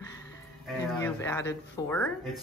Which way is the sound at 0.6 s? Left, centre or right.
Centre.